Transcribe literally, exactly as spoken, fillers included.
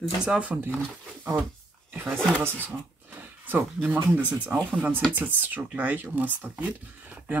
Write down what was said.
Das ist auch von denen. Aber ich weiß nicht, was es war. So, wir machen das jetzt auf und dann seht ihr jetzt schon gleich, um was da geht. Wir